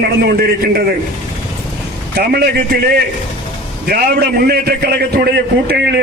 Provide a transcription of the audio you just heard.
நடந்து கொண்டிருக்கின்றது. தமிழகத்திலே திராவிட முன்னேற்ற கழகத்துடைய கூட்டணியில்.